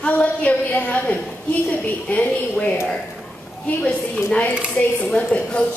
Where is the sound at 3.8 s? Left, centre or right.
Left.